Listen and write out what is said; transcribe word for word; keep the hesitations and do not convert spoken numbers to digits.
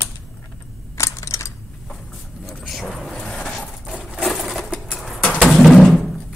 Another sharp one.